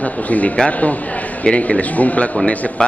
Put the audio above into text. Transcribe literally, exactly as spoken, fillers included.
A tu sindicato, quieren que les cumpla con ese pago.